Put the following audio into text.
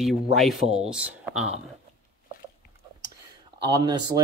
Rifles. On this list.